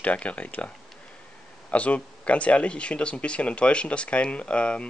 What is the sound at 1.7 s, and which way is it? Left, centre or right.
Speech, left.